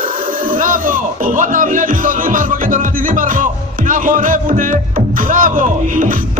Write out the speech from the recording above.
Μπράβο! Όταν βλέπεις τον δήμαρχο και τον αντιδήμαρχο να χορεύουνε, μπράβο!